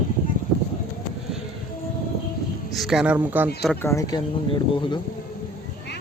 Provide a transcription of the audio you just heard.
Scanner ಮುಖಾಂತರ ಕಾಣಿಕೆಯನ್ನು ನೀಡಬಹುದು.